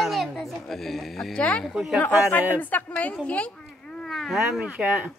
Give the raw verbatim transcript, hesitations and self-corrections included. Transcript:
Aka, Qo'sha qarib. Ovqatimizni taqmaylik keyin. Hamisha.